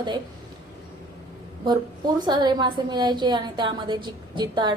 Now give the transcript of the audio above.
भरपूर सारे मासे मिळायचे आणि त्यामध्ये जिताडे.